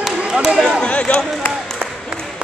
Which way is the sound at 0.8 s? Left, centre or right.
Left.